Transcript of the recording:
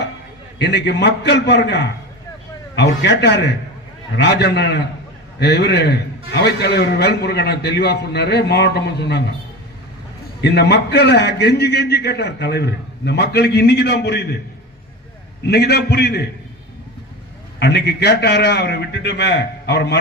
இன்னைக்கு மக்கள் பாருங்க, அவர் கேட்டாரு, ராஜண்ண இவரு அவைத்தலைவர் வேல்முருகன் தெளிவா சொன்னாரு, மாவட்டமும் சொன்னாங்க. இந்த மக்களை கெஞ்சி கெஞ்சி கேட்டார் தலைவர். இந்த மக்களுக்கு இன்னைக்கு தான் புரியுது, இன்னைக்கு தான் புரியுது. அன்னைக்கு கேட்டாரு, அவரை விட்டுட்டுமே, அவர்.